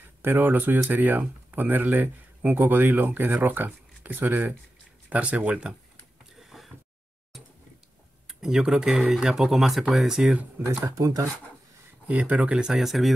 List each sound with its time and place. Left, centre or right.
0.2 s speech: right
6.4 s a sound: centre
8.3 s speech: centre
10.6 s speech: right
12.1 s speech: right; by 13.1 s centre